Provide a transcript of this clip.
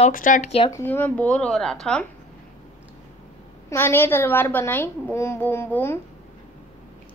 Start किया क्योंकि मैं बोर हो रहा था। मैंने ये तलवार बनाई, boom boom boom.